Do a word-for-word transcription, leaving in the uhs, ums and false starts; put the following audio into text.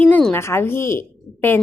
ที่หนึ่งนะคะพี่เป็น